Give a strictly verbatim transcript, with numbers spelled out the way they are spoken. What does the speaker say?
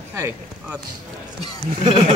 Hei, oot.